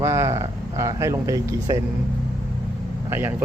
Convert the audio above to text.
ว่าให้ลงไปกี่เซน อย่างตัว